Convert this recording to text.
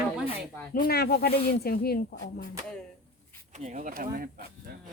มาให้ นุนาพอเขาได้ยินเสียงพี่ก็ออกมา เออ นี่เขาก็ทำให้ปรับนะ